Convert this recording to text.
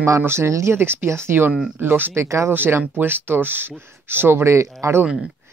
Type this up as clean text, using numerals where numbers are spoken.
Hermanos, en el día de expiación los pecados eran puestos sobre Aarón.